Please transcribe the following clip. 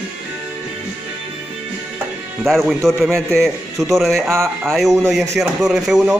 Darwin torpemente su torre de A a E1 y encierra su torre F1.